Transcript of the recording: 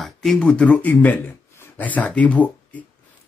Tingphu Turu ik met le. Laiza tingphu.